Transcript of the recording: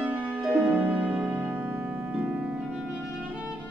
(no speech)